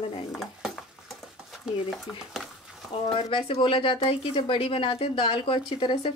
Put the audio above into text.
बनाएंगे। ये देखिए, और वैसे बोला जाता है कि जब बड़ी बनाते हैं दाल को अच्छी तरह से